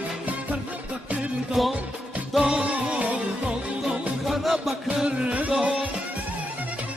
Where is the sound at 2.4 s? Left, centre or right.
Right.